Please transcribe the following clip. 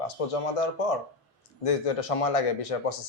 Passport জমা দেওয়ার পর যেহেতু এটা সময় লাগে বিষয় প্রসেস।